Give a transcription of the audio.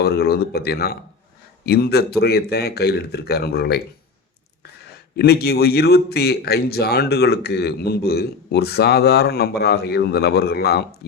அவர்கள் வந்து பார்த்திங்கன்னா இந்த துறையைத்தான் கையில் எடுத்திருக்கார் நண்பர்களே. இன்றைக்கி ஒரு 25 ஆண்டுகளுக்கு முன்பு ஒரு சாதாரண நபராக இருந்த நபர்கள்லாம்.